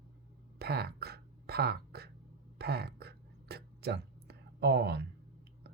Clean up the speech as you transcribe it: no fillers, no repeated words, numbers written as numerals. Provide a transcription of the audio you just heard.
Pack, park, pack, 특전, on.